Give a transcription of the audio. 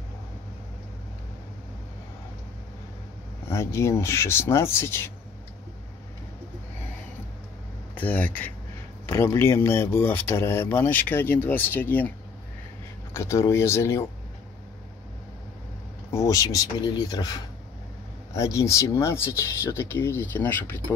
1,16. Так, проблемная была вторая баночка 1,21, в которую я залил 80 миллилитров. 1,17. Все-таки, видите, наше предположение.